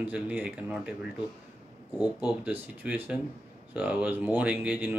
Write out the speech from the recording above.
Jalli, I cannot able to cope up the situation. So I was more engaged in